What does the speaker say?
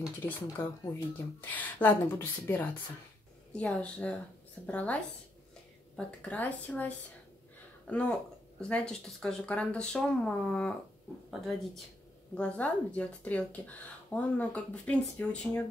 Интересненько увидим. Ладно, буду собираться. Я уже собралась, подкрасилась. Ну, знаете, что скажу? Карандашом подводить глаза, делать стрелки, он, ну, как бы, в принципе, очень